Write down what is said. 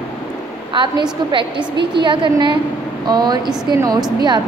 आपने इसको प्रैक्टिस भी किया करना है और इसके नोट्स भी आप।